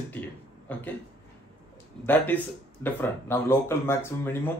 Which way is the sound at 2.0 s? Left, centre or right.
Centre.